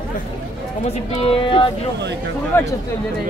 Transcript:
Come si Come faccio a togliere?